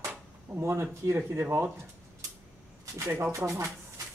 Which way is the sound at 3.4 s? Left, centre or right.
Right.